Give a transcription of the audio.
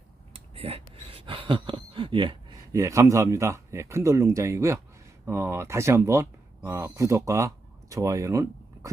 예. 예, 예, 감사합니다. 예, 큰돌농장이고요. 다시 한번 구독과 좋아요는 큰